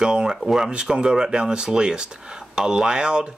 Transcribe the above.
I'm just going to go right down this list. Allowed.